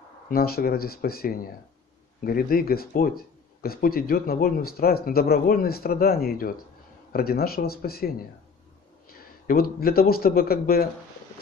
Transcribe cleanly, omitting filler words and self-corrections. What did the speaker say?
Нашего ради спасения. Гряды Господь. Господь идет на вольную страсть, на добровольные страдания идет ради нашего спасения. И вот для того, чтобы как бы